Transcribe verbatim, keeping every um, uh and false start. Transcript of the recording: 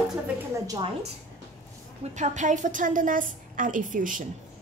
Clavicular joint. We palpate for tenderness and effusion.